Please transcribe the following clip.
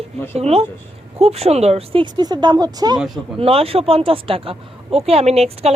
এগুলো খুব সুন্দর। 6 পিসের দাম হচ্ছে 950 টাকা। ওকে, আমি নেক্সট।